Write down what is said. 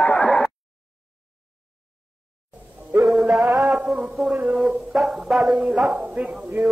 ولا تنطر المستقبل يغطي.